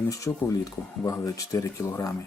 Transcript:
Щуку влітку вагою 4 кг.